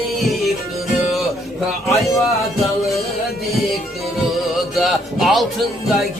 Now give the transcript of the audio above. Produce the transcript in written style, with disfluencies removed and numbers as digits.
Dik duru, ayva dalı dik duru da altındaki.